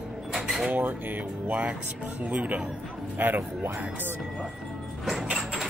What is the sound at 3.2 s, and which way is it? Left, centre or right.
Speech, right.